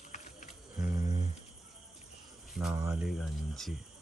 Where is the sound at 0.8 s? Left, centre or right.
Centre.